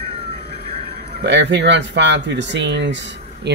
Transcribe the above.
But everything runs fine through the scenes.